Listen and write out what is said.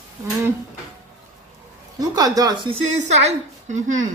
Look at that. You see inside?